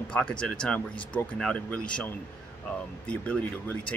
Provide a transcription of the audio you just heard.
Pockets at a time where he's broken out and really shown the ability to really take